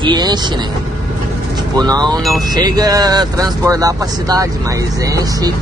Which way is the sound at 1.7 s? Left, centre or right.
Centre.